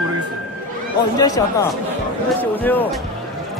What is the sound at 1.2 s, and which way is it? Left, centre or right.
Speech, centre.